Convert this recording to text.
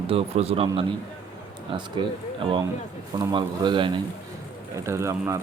মধ্যেও প্রচুর আমদানি আজকে এবং কোনো মাল ঘুরে যায় নাই। এটা হলো আপনার।